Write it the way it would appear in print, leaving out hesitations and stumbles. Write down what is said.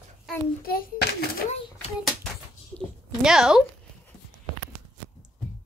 And this is my hoodie. No.